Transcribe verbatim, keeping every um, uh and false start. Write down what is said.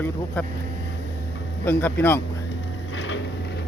ยูทูบครับ เบิ่งครับพี่น้อง